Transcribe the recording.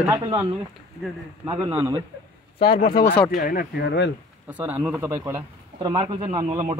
Markle नहान्नु, Markle नहान्नु है। 4 वर्षको short होइन फेयरवेल। सर हान्नु त तपाईँ कडा, तर मार्कल चाहिँ नहान्नु होला। मोटो।